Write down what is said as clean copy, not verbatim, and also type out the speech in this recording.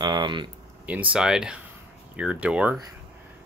Inside your door.